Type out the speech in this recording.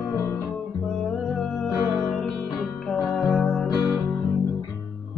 Ku berikan.